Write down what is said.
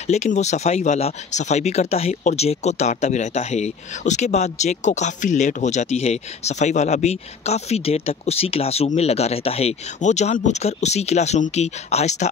लेकिन वो सफाई वाला सफाई भी करता है और जैक को ताड़ता भी रहता है। उसके बाद जैक को काफ़ी लेट हो जाती है। सफाई वाला भी काफ़ी देर तक उसी क्लासरूम में लगा रहता है। वो जानबूझकर उसी क्लासरूम की आहिस्ता।